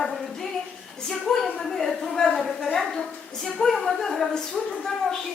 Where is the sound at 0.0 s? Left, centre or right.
Centre.